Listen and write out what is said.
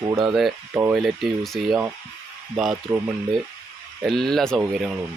കൂടാതെ toilet use ചെയ്യാം, ബാത്റൂമുണ്ട്, എല്ലാ സൗകര്യങ്ങളും ഉണ്ട്.